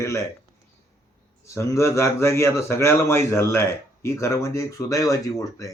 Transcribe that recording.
आहे. संघ जागजागी आता सगळ्याला माहीत झालेला आहे. ही खरं म्हणजे एक सुदैवाची गोष्ट आहे.